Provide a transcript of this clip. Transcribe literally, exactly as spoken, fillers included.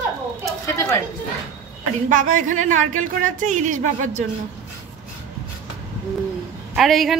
খেতে পারবি। বাবা এখানে নারকেল করাচ্ছে ইলিশ ভাপার জন্য, আর এইখানে।